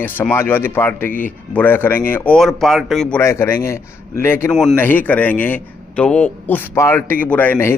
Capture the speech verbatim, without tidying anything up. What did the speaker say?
Samajwadi party की बुराई करेंगे और पार्टी की बुराई करेंगे, लेकिन वो नहीं करेंगे तो वो उस पार्टी की बुराई नहीं।